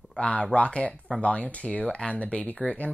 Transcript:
Rocket from Volume 2, and the Baby Groot in